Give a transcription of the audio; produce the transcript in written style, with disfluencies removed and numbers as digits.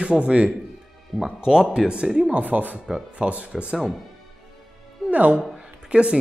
For ver uma cópia, seria uma falsificação? Não, porque assim,